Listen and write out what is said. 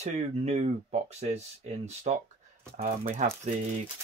Two new boxes in stock. We have the